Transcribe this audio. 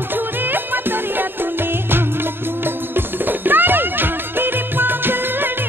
છું રે પાતરિયા તુને અમથું. તારી બાકી રે પાગલડી.